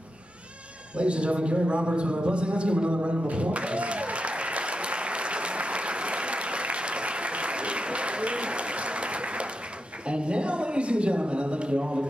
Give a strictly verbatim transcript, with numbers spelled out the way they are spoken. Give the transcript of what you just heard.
Ladies and gentlemen, Gary Roberts with our blessing. Let's give him another round of applause. And now, ladies and gentlemen, I'd like you all to